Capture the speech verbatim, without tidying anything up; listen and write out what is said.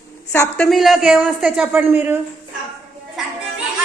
సప్తమిలోకి ఏమొస్తాయి చెప్పండి మీరు.